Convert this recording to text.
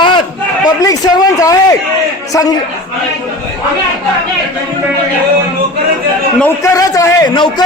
आहात, public servant आहे, नोकरच आहे, नोकर.